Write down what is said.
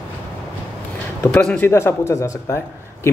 तो प्रश्न सीधा सा पूछा जा सकता है कि।